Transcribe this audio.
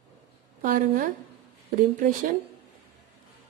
பாருங்கள், ஒரு இம்ப்ரெஷன்.